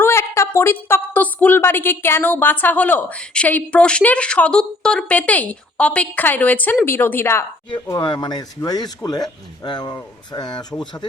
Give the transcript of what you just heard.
একটা পরিত্যক্ত স্কুল বাড়িকে কেন বাছা হলো, সেই প্রশ্নের সদুত্তর পেতেই অপেক্ষায় রয়েছেন বিরোধীরা। মানে সিওয়াই স্কুলে সবুজ সাথী।